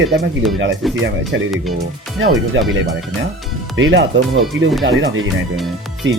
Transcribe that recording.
သတ်မှတ်ကီလိုမီတာလိုက်စစ်ဆေးရမယ့်အချက်လေးတွေကိုမျှဝေပြောပြပေးလိုက်ပါတယ်ခင်ဗျာ။၄လသို့မဟုတ်ကီလိုမီတာ4000ပြည့်ချိန်တိုင်းတွင်ဆီ